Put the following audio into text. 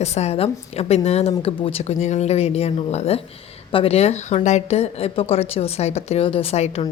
സ്വാഗതം. അപ്പോൾ ഇന്ന് നമുക്ക് പൂച്ചക്കുഞ്ഞുങ്ങളുടെ വീഡിയോ ആണുള്ളത്. അപ്പോൾ അവർ ഉണ്ടായിട്ട് ഇപ്പോൾ കുറച്ച് ദിവസമായി, 10-20 ദിവസമായിട്ടുണ്ട്.